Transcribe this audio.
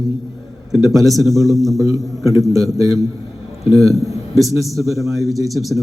ത്തിന്റെ പല സിനിമകളും നമ്മൾ കണ്ടിട്ടുണ്ട്. അദ്ദേഹത്തിന് ബിസിനസ് പരമായി വിജയിച്ച സിനിമ.